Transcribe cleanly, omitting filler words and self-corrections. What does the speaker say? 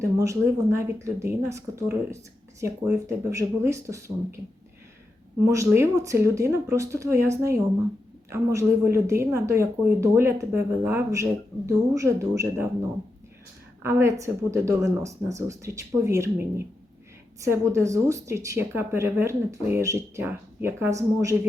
Можливо, навіть людина, з якою в тебе вже були стосунки. Можливо, це людина просто твоя знайома, а можливо, людина, до якої доля тебе вела вже дуже-дуже давно. Але це буде доленосна зустріч, повір мені. Це буде зустріч, яка переверне твоє життя, яка зможе.